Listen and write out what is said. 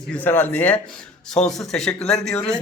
Gülser anneye sonsuz teşekkürler diyoruz.